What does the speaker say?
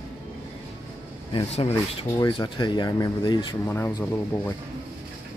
And some of these toys, I tell you, I remember these from when I was a little boy.